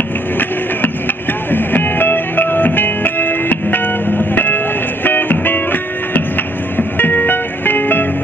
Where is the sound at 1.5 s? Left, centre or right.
Left.